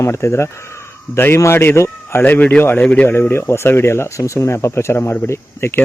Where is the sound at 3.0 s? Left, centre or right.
Left.